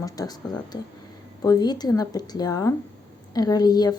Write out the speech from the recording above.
Можна так сказати. Повітряна петля, рельєф.